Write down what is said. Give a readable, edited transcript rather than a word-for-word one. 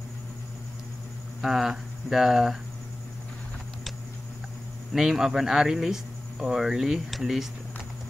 The name of an array list or list.